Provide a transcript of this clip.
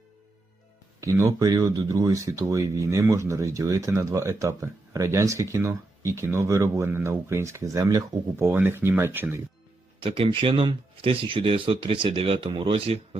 Кіно періоду Другої світової війни можна розділити на два етапи: радянське кіно і кіно, вироблене на українських землях, окупованих Німеччиною. Таким чином, в 1939 році.